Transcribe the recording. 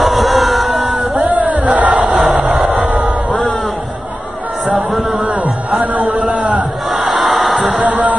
Savelugu, a ni wula, ti daba.